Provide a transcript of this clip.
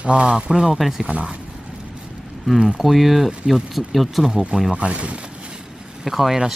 ああ、これがわかりやすいかな。うん、こういう4つの方向に分かれてる。で、可愛らし